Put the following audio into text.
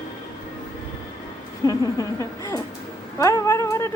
মারো মারো মারো।